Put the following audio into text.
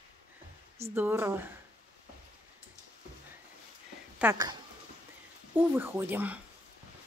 Здорово. Так, выходим.